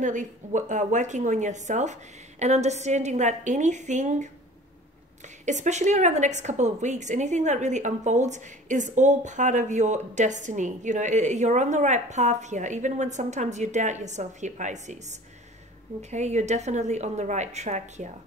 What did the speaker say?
Working on yourself and understanding that anything, especially around the next couple of weeks, anything that really unfolds is all part of your destiny. You know, you're on the right path here, even when sometimes you doubt yourself here, Pisces. Okay, you're definitely on the right track here.